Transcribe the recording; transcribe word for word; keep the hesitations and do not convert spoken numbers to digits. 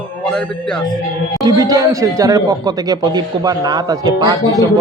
মনের ভিতরে আছে। টিভি টেন শিলচরের পক্ষ থেকে প্রদীপ কুমার নাথ আজকে পাঁচ ডিসেম্বর।